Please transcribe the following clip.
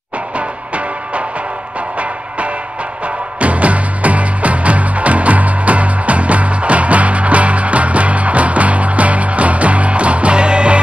(no speech)